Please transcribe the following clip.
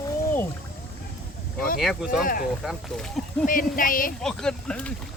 ออกแหกูสองตัวสามตัว เป็นใด บ่ขึ้น